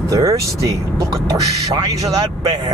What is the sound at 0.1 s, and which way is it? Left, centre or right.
Speech, right.